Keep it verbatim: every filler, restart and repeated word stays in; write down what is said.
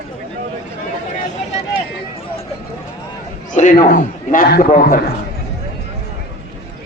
శ్రీను జ్ఞాపక బహుకరణ.